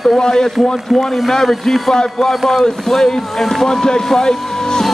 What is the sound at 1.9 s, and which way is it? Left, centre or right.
Speech, centre.